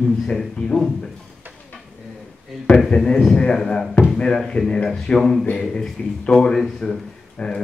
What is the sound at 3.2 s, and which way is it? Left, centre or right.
Speech, centre.